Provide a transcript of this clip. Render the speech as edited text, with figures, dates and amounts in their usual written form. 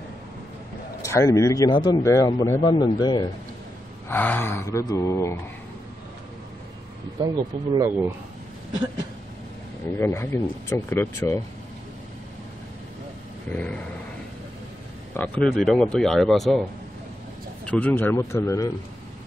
잘 밀긴 하던데 한번 해봤는데, 아, 그래도 이딴 거 뽑으려고 이건 하긴 좀 그렇죠. 아크릴도 이런 건 또 얇아서 조준 잘못하면은.